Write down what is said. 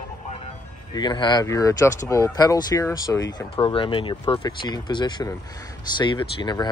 You're going to have your adjustable pedals here, so you can program in your perfect seating position and save it so you never have